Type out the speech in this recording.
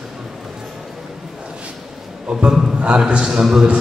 ഒപ്പം ആർട്ടിസ്റ്റ് നമ്പൂതിരി.